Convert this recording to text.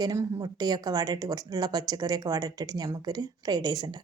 മുട്ടയൊക്കെ വാടിയിട്ട് കുറച്ചുള്ള പച്ചക്കറിയൊക്കെ വാടിട്ടിട്ട് നമുക്കൊരു ഫ്രൈഡ് റൈസ് ഉണ്ടാക്കാം.